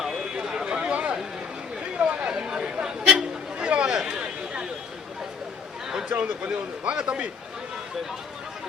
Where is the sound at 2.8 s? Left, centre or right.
Centre.